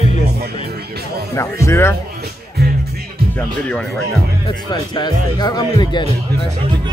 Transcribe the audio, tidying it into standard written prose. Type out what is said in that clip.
Now, see there? I'm videoing it right now. That's fantastic. I'm going to get it.